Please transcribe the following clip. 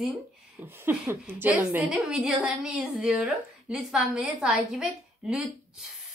Canım benim. Hepsinin videolarını izliyorum. Lütfen beni takip et. Lütfen.